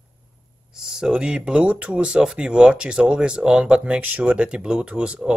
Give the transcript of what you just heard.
So the Bluetooth of the watch is always on, but make sure that the Bluetooth